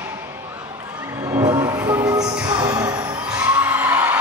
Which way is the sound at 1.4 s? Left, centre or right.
Centre.